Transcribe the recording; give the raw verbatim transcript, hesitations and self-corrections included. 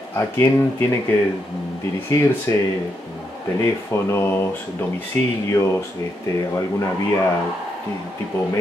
¿A quién tiene que dirigirse? Teléfonos, domicilios, este, o alguna vía tipo